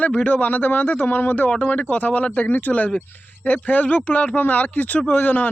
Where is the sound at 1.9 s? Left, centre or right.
Left.